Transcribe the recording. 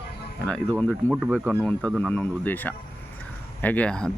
ಇಲ್ಲ, ಇದು ಒಂದಿಟ್ಟು ಮುಟ್ಟಬೇಕು ಅನ್ನುವಂಥದ್ದು ನನ್ನೊಂದು ಉದ್ದೇಶ. ಹೇಗೆ?